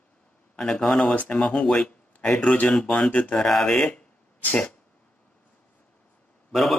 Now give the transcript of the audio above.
અને ઘન અવસ્થામાં શું હોય? હાઇડ્રોજન બંધ ધરાવે છે, બરોબર.